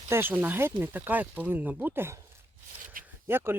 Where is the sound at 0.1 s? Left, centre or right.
Right.